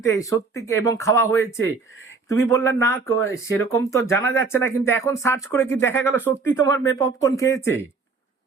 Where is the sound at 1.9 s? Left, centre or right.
Left.